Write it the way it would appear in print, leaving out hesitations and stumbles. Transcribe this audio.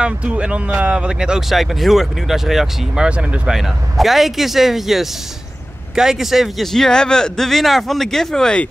Hem toe en dan, wat ik net ook zei, ik ben heel erg benieuwd naar zijn reactie. Maar we zijn er dus bijna. Kijk eens eventjes. Kijk eens eventjes. Hier hebben we de winnaar van de giveaway.